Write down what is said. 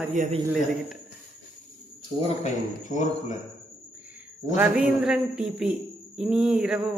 மரியாதை இல்லை இதுகிட்ட. சோற பையன், சோற புள்ள. ரவீந்திரன் டிபி, இனிய இரவு.